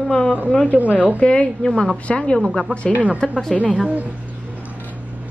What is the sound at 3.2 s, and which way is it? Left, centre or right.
Speech, centre.